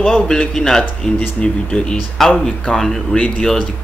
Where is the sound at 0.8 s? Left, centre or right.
Left.